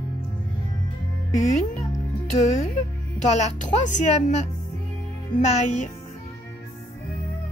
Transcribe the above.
1, 2, dans la troisième maille.